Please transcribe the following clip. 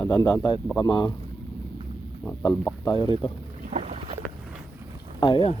Dahan-dahan tayo at baka matalbak tayo rito. Ayan.